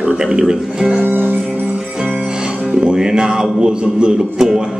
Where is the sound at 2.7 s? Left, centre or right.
Centre.